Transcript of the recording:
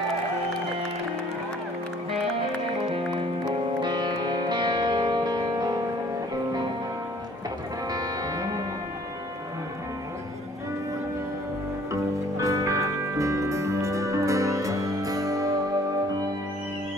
(no speech)